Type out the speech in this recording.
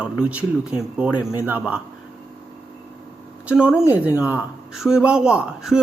လူချစ်လူခင်ပေါတဲ့မင်းသားပါ။ကျွန်တော်တို့ငယ်စဉ်ကရွှေဘဝရွှေ။